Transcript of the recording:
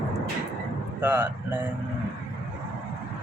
ก็หนึ่ง